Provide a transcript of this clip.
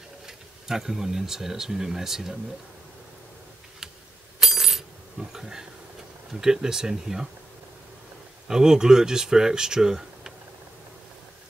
That can go on the inside, that's a wee bit messy, that bit. Okay, I'll get this in here. I will glue it just for extra.